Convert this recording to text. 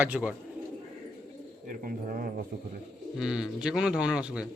কার্যকর। এরকম ধরনের অসুখ হলে। যে কোনো ধরনের অসুখে।